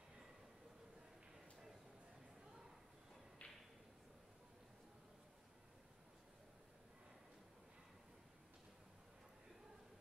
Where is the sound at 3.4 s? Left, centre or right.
Left.